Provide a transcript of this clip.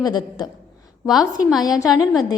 Datta. Wow सीमा या चॅनलमध्ये.